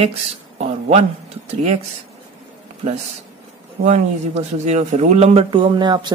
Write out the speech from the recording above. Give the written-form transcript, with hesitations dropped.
X और 1, तो 3x plus 1 is equal to 0। फिर रूल नंबर 2 हमने आपसे।